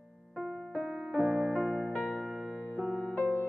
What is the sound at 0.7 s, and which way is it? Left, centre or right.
Music, centre.